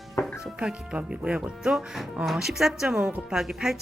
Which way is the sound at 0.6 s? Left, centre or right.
Centre.